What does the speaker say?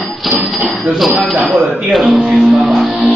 就是我刚刚讲过的第二种解释方法。